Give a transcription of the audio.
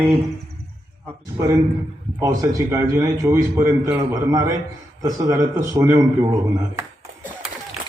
पर्यंत पावसाची काळजी नाही, 24पर्यंत तळ भरणार आहे. तसं झालं तर सोन्याहून पिवळं होणार आहे.